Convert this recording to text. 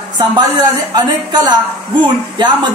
संभाजीराजे अनेक कला गुण यामध्ये.